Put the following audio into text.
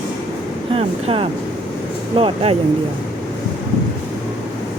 ห้ามข้าม ลอดได้อย่างเดียว